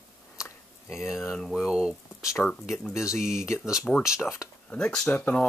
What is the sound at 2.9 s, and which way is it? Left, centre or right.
Speech, left.